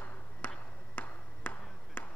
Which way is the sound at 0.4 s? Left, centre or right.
Left.